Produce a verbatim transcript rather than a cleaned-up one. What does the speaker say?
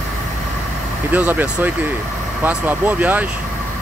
Que Deus abençoe, que faça uma boa viagem.